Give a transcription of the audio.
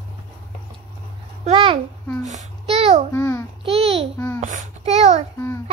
1, 2, 3, 4.